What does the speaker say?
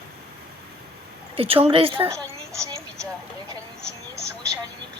Ja ciągle jestem. Jak ja nic nie widzę, jak ja nic nie słyszę ani nie widzę.